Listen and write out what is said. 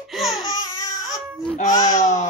Oh.